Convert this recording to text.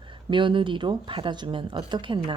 며느리로 받아주면 어떻겠나.